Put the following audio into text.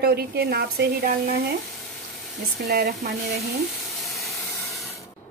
कटोरी के नाप से ही डालना है। बिस्मिल्लाहिर्रहमानिर्रहीम।